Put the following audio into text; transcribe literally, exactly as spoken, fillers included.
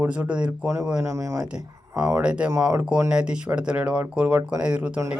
గుడి చుట్టూ తిరుక్కొని పోయినాం మేమైతే. మావాడైతే మావాడు కోడిని అయితే ఇడిచి పెడతలేడు, వాడు కోడి పట్టుకొని తిరుగుతుండు.